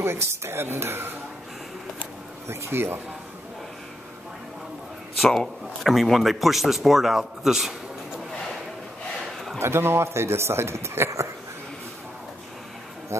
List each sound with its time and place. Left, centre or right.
0.0 s a man's voice: right
2.4 s a man's voice: right
5.2 s speech: centre
5.9 s speech: centre
9.6 s a man's voice: right
13.1 s speech: right